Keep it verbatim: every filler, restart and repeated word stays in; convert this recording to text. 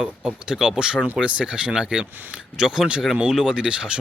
থেকে অপসারণ করে শেখ হাসিনাকে যখন সেখানে মৌলবাদীদের শাসন।